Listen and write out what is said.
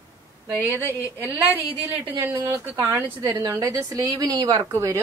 എല്ലാ രീതിയിലിട്ട് ഞാൻ നിങ്ങൾക്ക് കാണിച്ചു തരുന്നുണ്ട്. ഇത് സ്ലീവിന് ഈ വർക്ക് വരും.